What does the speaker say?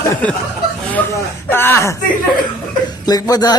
Ah! Nagpada.